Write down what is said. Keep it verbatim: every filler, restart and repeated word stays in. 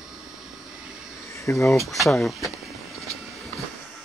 Się naokuszają.